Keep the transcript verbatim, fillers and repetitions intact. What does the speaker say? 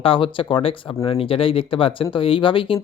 হচ্ছে কডেক্স, আপনারা নিজেরাই দেখতে পাচ্ছেন। তো এইভাবেই কিন্তু।